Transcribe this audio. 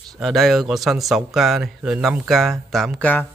Ở đây có Sun 6K này, rồi 5K, 8K.